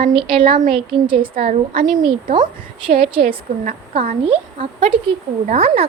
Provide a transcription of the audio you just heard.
దాన్ని ఎలా మేకింగ్ చేస్తారు అని మీతో షేర్ చేసుకున్నా. కానీ అప్పటికి కూడా నా.